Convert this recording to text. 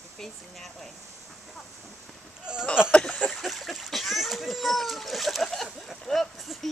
You're facing that way. Whoops.